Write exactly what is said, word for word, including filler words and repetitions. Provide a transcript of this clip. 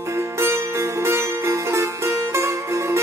(no speech)